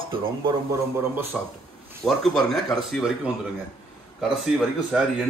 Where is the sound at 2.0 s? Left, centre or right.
Centre.